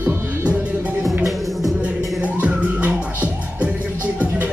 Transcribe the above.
Little nigga bigger than little nigga, every nigga that be tryna be on my shit. Better check your shit if you.